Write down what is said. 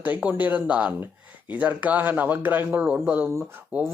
கொண்டிருந்தான். இதற்காக நவக்கிரகங்கள் ஒன்பதும்.